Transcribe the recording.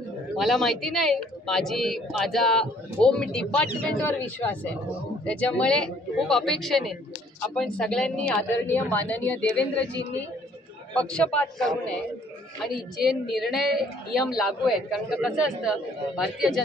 मला माहिती नाही, माझा होम डिपार्टमेंटवर विश्वास आहे. त्याच्यामुळे खूप अपेक्षेने आपण सगळ्यांनी आदरणीय माननीय देवेंद्रजींनी पक्षपात करू नये आणि जे निर्णय नियम लागू आहेत, कारण का कसं असतं, भारतीय.